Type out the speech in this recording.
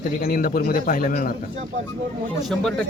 त्या ठिकाणी इंदापूरमध्ये पाहायला मिळणार का? हो, 100%.